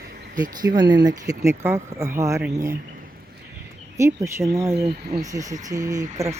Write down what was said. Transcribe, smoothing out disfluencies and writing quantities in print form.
Які вони на квітниках гарні. І починаю ось із цієї краси.